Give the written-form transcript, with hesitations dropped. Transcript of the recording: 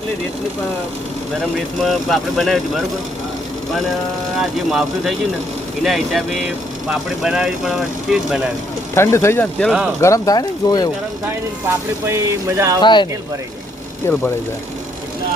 એટલે રેતની પણ ગરમ રેતમાં પાપડી બનાવી હતી, બરોબર. પણ આ જે માવઠું થઈ ગયું ને એના હિસાબે પાપડી બનાવી, પણ હવે તે જ બનાવી. ઠંડ થઈ જાય ને તેલ ગરમ થાય ને જોવે એવું. ગરમ થાય ને પાપડી પછી મજા આવે, થાય ને. તેલ ભરાઈ જાય. તેલ ભરાઈ જાય. એટલે.